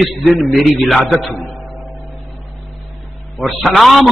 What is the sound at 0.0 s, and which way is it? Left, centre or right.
A man's voice, centre.